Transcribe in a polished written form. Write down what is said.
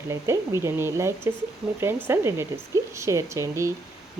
అయితే వీడియోని లైక్ చేసి మీ ఫ్రెండ్స్ అండ్ రిలేటివ్స్కి షేర్ చేయండి.